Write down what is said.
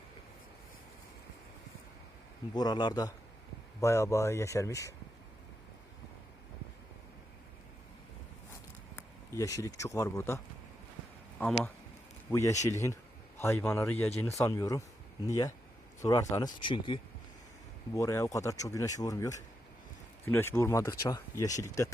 Buralarda baya baya yeşermiş. Yeşillik çok var burada. Ama bu yeşilliğin hayvanları yiyeceğini sanmıyorum. Niye? Sorarsanız çünkü buraya o kadar çok güneş vurmuyor. Güneş vurmadıkça yeşillikte.